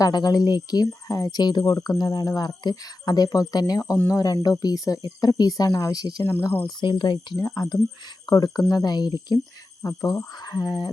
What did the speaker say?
കടകളിലേക്ക് ചെയ്ത് കൊടുക്കുന്നതാണ് വർക്ക്. അതേപോലെ തന്നെ ഒന്നോ രണ്ടോ പീസ്, എത്ര പീസാണ് ആവശ്യിച്ചത് നമ്മൾ ഹോൾസെയിൽ റേറ്റിന് അതും കൊടുക്കുന്നതായിരിക്കും. അപ്പോൾ.